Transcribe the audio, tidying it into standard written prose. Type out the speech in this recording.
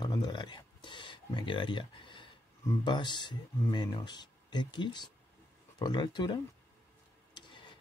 Hablando del área. Me quedaría base menos x por la altura.